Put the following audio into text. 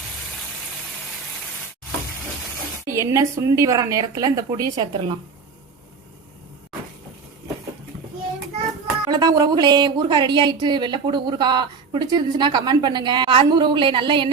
எண்ணெய் சுண்டி வர நேரத்தில் இந்த பொடியை சேர்த்துடலாம். அவ்வளோதான் உறவுகளே, ஊறுகாய் ரெடி ஆயிட்டு. வெள்ளைப்பூடு ஊறுகாய் பிடிச்சிருந்துச்சுன்னா கமெண்ட் பண்ணுங்க. பாருங்க உறவுகளே, நல்லா எண்ணெய்.